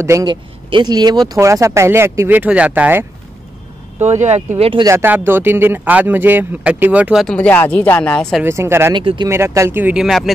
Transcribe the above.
देंगे, इसलिए वो थोड़ा सा पहले एक्टिवेट हो जाता है। तो जो एक्टिवेट हो जाता है, आप 2-3 दिन, आज मुझे एक्टिवेट हुआ तो मुझे आज ही जाना है सर्विसिंग कराने, क्योंकि मेरा कल की वीडियो में आपने।